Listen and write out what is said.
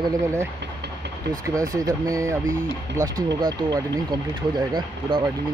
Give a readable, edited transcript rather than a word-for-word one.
Available है। तो इसकी वजह से इधर में अभी ब्लास्टिंग होगा तो वाइडनिंग कंप्लीट हो जाएगा, पूरा वाइडनिंग।